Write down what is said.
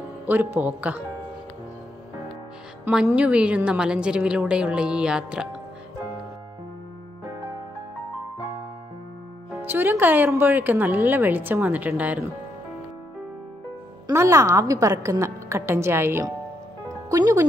ഒരു പോക്ക. മഞ്ഞു വീഴുന്ന മലഞ്ചെരുവിലൂടെയുള്ള ഈ യാത്ര. ചുരം കയറുമ്പോഴൊക്കെ നല്ല വെളിച്ചം വന്നിട്ടുണ്ടായിരുന്നു. നല്ല ആവി പറക്കുന്ന കട്ടൻ ചായയും കുഞ്ഞു കുഞ്ഞു.